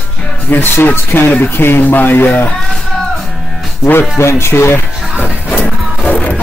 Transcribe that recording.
You can see it's kind of became my workbench here.